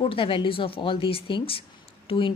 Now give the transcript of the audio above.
Put the values of all these things. 2.